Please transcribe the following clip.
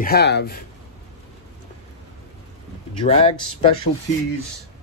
Have Drag Specialties.